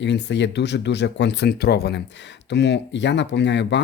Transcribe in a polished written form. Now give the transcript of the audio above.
І він стає дуже-дуже концентрованим. Тому я наповняю банку.